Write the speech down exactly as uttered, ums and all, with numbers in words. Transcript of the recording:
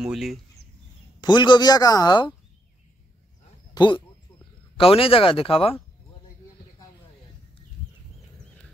मूली फूल गोभिया कहाँ हो? फूल कौने जगह दिखावा?